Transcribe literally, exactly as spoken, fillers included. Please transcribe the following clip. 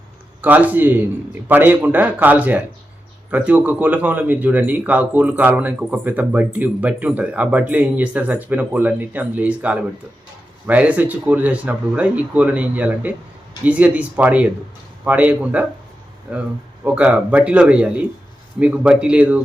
కాల్చి పడేయకుండా కాల్చేయాలి. ప్రతి ఒక్క కోళ్ళ ఫామ్లో మీరు చూడండి, కా కోళ్ళు కాలవడానికి ఒక పెద్ద బట్టి బట్టి ఉంటుంది. ఆ బట్టిలో ఏం చేస్తారు, చచ్చిపోయిన కోళ్ళన్నింటినీ అందులో వేసి కాలబెడతారు. వైరస్ వచ్చి కోళ్ళు చేసినప్పుడు కూడా ఈ కోళ్ళని ఏం చేయాలంటే ఈజీగా తీసి పాడేయద్దు. పాడేయకుండా ఒక బట్టిలో వేయాలి. మీకు బట్టి లేదు.